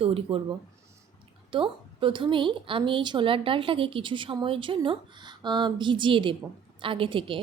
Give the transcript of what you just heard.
তৈরি করব। তো প্রথমেই আমি এই ছোলার ডালটাকে কিছু সময়ের জন্য ভিজিয়ে দেব আগে থেকে।